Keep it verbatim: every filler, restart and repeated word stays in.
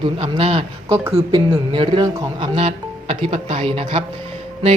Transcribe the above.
ดุลอำนาจก็คือเป็นหนึ่งในเรื่องของอำนาจอธิปไตยนะครับ ใน